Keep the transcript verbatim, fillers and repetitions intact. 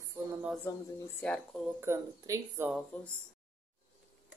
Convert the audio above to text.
Forma, nós vamos iniciar colocando três ovos.